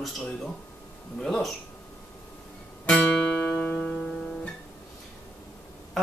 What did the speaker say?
Nuestro dedo número 2.